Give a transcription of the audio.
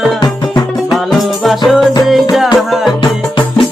ভালোবাসো যে যাহাকে।